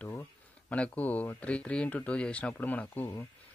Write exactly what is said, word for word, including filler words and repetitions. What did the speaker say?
మనకు three three into two చేసినప్పుడు మనకు.